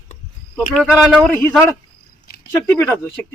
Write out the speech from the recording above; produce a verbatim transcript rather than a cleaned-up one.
टोपे विकायला आल्यावर ही झाड शक्तिपीठाचं शक्ती.